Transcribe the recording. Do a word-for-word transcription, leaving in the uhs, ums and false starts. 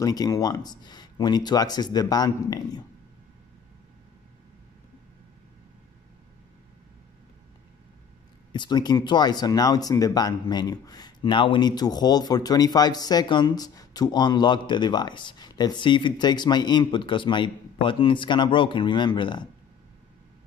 Blinking once. We need to access the band menu. It's blinking twice, so now it's in the band menu. Now we need to hold for twenty-five seconds to unlock the device. Let's see if it takes my input, 'cause my button is kinda broken, remember that.